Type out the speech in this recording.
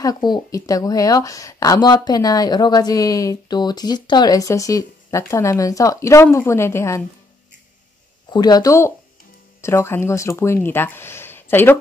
하고 있다고 해요. 암호화폐나 여러 가지 또 디지털 에셋이 나타나면서 이런 부분에 대한 고려도 들어간 것으로 보입니다. 자, 이렇게.